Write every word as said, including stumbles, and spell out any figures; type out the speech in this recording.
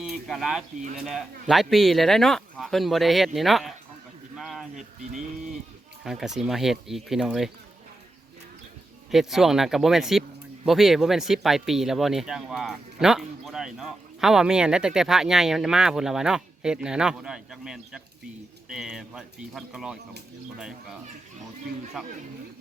นี่ก็หลายปีเลยแหละ หลายปีเลยได้เนาะเพิ่นบ่ได้เฮ็ดนี่เนาะ ของกสิมาเฮ็ดปีนี้ ทางกสิมาเฮ็ดอีกพี่น้องเอ้ยเฮ็ดช่วงนั้นก็บ่แม่นสิบบ่พี่บ่แม่นสิบปลายปีแล้วบ่นี่ จ้างว่า เนาะ จื้อบ่ได้เนาะ เฮาว่าแม่นได้ตั้งแต่พระใหญ่มาพุ่นแล้วว่าเนาะเฮ็ดน่ะเนาะ บ่ได้จักแม่นจักปีแต่ว่าปีพันเก้าร้อยก็บ่ได้ก็บ่จื้อซัก